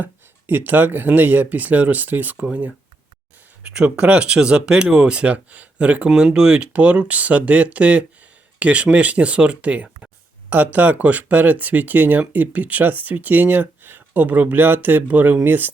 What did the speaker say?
І так гниє після розтріскування. Щоб краще запилювався, рекомендують поруч садити кишмишні сорти, а також перед цвітінням і під час цвітіння обробляти боровміст.